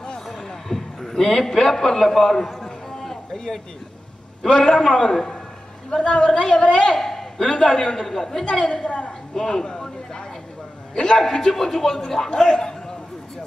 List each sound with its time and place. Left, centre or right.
0.4 s a sound: centre
4.4 s a man's voice: centre
5.9 s a woman's voice: left
6.9 s a sound: centre
7.6 s a man's voice: centre
8.5 s a woman's voice: left
8.8 s a man's voice: left
9.3 s a sound: centre
11.0 s a woman's voice: left